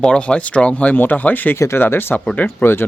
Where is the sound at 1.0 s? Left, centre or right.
Left.